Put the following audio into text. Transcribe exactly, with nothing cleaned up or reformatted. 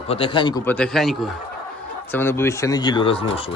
Потихеньку, потихеньку. Це вони будуть ще неділю розношувати.